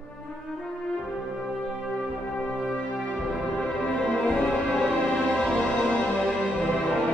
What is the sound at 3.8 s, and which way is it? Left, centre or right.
Music, left.